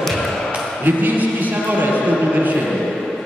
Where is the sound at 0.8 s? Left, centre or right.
Right.